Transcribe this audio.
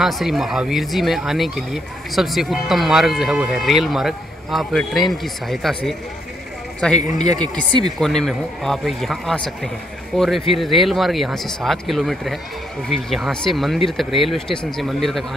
श्री महावीर जी में आने के लिए सबसे उत्तम मार्ग जो है वो है रेल मार्ग। आप ट्रेन की सहायता से चाहे इंडिया के किसी भी कोने में हो आप यहाँ आ सकते हैं। और फिर रेल मार्ग यहाँ से 7 किलोमीटर है और फिर यहाँ से मंदिर तक, रेलवे स्टेशन से मंदिर तक।